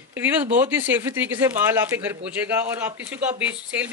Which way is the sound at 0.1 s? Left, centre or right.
Centre.